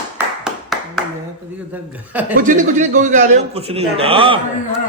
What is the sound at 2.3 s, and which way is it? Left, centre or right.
A man's voice, right.